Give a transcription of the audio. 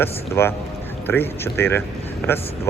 Раз, два, три, чотири. Раз, два.